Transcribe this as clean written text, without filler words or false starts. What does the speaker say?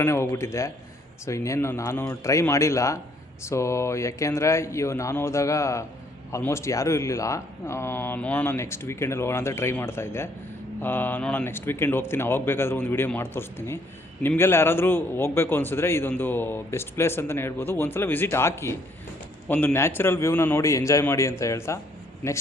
ಹೋಗ್ಬಿಟ್ಟಿದ್ದೆ. So ಇನ್ನೇನು ನಾನು try ಮಾಡಿಲ್ಲ. ಸೊ ಯಾಕೆಂದರೆ ನಾನು ಹೋದಾಗ ಆಲ್ಮೋಸ್ಟ್ ಯಾರೂ ಇರಲಿಲ್ಲ. ನೋಡೋಣ, ನೆಕ್ಸ್ಟ್ ವೀಕೆಂಡಲ್ಲಿ ಹೋಗೋಣ ಅಂತ ಟ್ರೈ ಮಾಡ್ತಾಯಿದ್ದೆ. ನೋಡೋಣ, ನೆಕ್ಸ್ಟ್ ವೀಕೆಂಡ್ ಹೋಗ್ತೀನಿ, ಅವಾಗ ಬೇಕಾದರೂ ಒಂದು ವೀಡಿಯೋ ಮಾಡಿ ತೋರಿಸ್ತೀನಿ ನಿಮಗೆಲ್ಲ. ಯಾರಾದರೂ ಹೋಗಬೇಕು ಅನಿಸಿದ್ರೆ ಇದೊಂದು ಬೆಸ್ಟ್ ಪ್ಲೇಸ್ ಅಂತಲೇ ಹೇಳ್ಬೋದು. ಒಂದು ಸಲ ವಿಸಿಟ್ ಹಾಕಿ, ಒಂದು ನ್ಯಾಚುರಲ್ ವ್ಯೂನ ನೋಡಿ ಎಂಜಾಯ್ ಮಾಡಿ ಅಂತ ಹೇಳ್ತಾ ನೆಕ್ಸ್ಟ್.